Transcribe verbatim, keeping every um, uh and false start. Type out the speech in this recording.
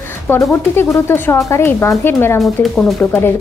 পরবর্তীতে গুরুত্ব সহকারে এই বাঁধের মেরামতের কোনো প্রকারের।